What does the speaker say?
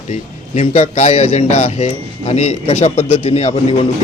नेमका काय अजेंडा आहे आणि कशा पद्धतीने आपण निवडणुकी?